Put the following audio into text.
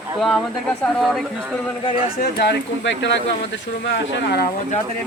তো আমাদের কাছে আরো অনেক হিউজ পরিমাণ গাড়ি আছে, যার কোন বাইকটা লাগবে আমাদের শোরুমে আসেন। আর আমার যাদের।